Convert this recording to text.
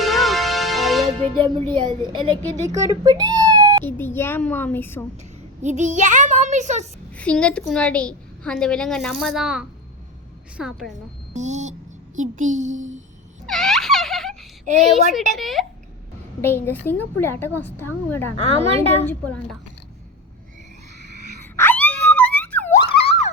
அதை விட முடியாது. எனக்கு இன்னைக்கு ஒரு பிடி. இது ஏன் மாமிசம்? இது ஏன் மாமிசம்? சிங்கத்துக்கு முன்னாடி அந்த விலங்கை நம்ம தான் சாப்பிடணும். இது டேய், இந்த சிங்கப்புலி அட்டகாசம் தாங்க வேண்டாம். ஆமாண்டா. ஒளிஞ்சு போலாம்டா.